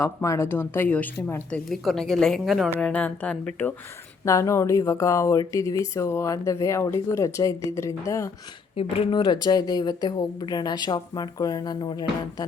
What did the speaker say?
Shop ಮಾಡೋದು ಅಂತ ಯೋಚನೆ ಮಾಡ್ತಾಯಿದ್ವಿ. ಕೊನೆಗೆ ಲೆಹೆಂಗ ನೋಡೋಣ ಅಂತ ಅಂದ್ಬಿಟ್ಟು ನಾನು ಅವಳು ಇವಾಗ ಹೊರಟಿದ್ವಿ. So on the way ಅವಳಿಗೂ ರಜೆ ಇದ್ದಿದ್ದರಿಂದ, ಇಬ್ಬರೂ ರಜೆ ಇದೆ, ಇವತ್ತೇ ಹೋಗ್ಬಿಡೋಣ, ಶಾಪ್ ಮಾಡ್ಕೊಳ್ಳೋಣ, ನೋಡೋಣ ಅಂತ.